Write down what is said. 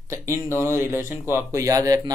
तो इन दोनों रिलेशन को आपको याद रखना।